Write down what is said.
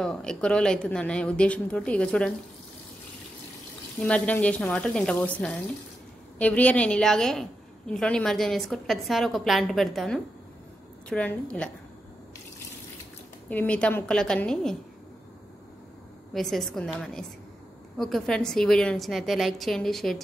ఎక్కువ రోజులు అవుతుందనే ఉద్దేశంతో ఇక చూడండి నిమజ్జనం చేసిన వాటర్ దీంట్లో పోస్తున్నానండి. ఎవ్రీ ఇయర్ నేను ఇలాగే ఇంట్లో నిమజ్జనం చేసుకుని ప్రతిసారి ఒక ప్లాంట్ పెడతాను. చూడండి ఇలా ఇవి మిగతా ముక్కలకన్నీ వేసేసుకుందాం అనేసి. ఓకే ఫ్రెండ్స్, ఈ వీడియో నచ్చినైతే లైక్ చేయండి, షేర్.